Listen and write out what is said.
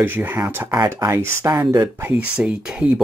Shows you how to add a standard PC keyboard.